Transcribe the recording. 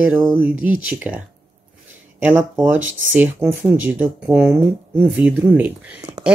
Esferolítica. Ela pode ser confundida como um vidro negro.